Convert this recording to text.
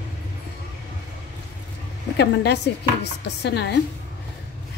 Marka mandaasiga keligiis qasanayo.